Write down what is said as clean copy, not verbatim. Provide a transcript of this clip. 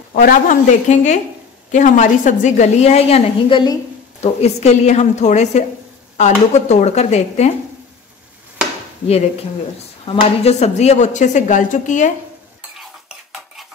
और अब हम देखेंगे कि हमारी सब्जी गली है या नहीं गली। तो इसके लिए हम थोड़े से आलू को तोड़कर देखते हैं। ये देखें व्यूअर्स, हमारी जो सब्जी है वो अच्छे से गल चुकी है।